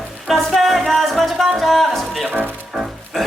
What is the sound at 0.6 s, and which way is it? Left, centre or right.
Music, centre.